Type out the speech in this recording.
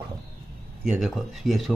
ये देखो, ये।